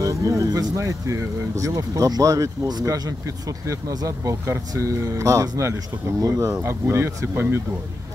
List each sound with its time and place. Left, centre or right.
0.0 s speech: right